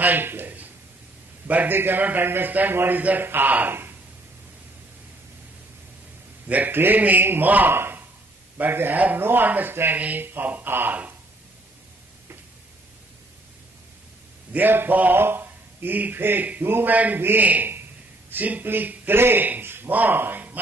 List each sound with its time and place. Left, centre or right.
0.0 s a man's voice: right
6.4 s speech: right
7.7 s a sound: right
8.5 s speech: right
14.5 s speech: right
16.9 s a man's voice: right